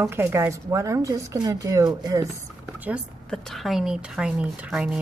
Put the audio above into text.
Okay, guys, what I'm just going to do is just the tiny, tiny, tiny.